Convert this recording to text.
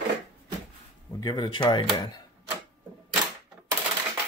We'll give it a try again.